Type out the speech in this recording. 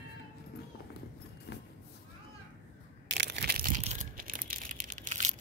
(no speech)